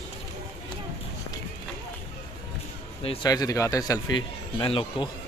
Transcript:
तो इस साइड से दिखाते हैं सेल्फी मैन लोग को।